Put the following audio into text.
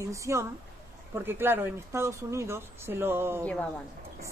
Extinción, porque claro, en Estados Unidos se lo llevaban.